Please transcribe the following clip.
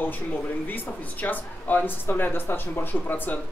Очень много лингвистов, и сейчас они составляют достаточно большой процент.